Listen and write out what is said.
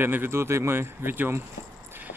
Ведут, и мы ведем.